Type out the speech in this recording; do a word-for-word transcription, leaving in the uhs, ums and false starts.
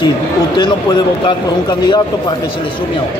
Usted no puede votar por un candidato para que se le sume a otro.